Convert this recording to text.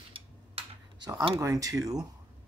So I'm going to